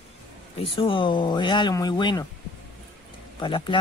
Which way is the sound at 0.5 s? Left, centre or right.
Centre.